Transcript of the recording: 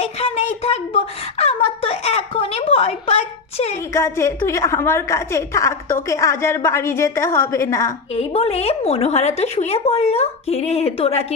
এখানেই থাকবো, আমার তো এখনই ভয় পাচ্ছে। ঠিক আছে, তুই আমার কাছে থাক, তোকে আজ আর বাড়ি যেতে হবে না। এই বলে মনোহরা তো শুয়ে পড়লো। কিরে, তোরা কি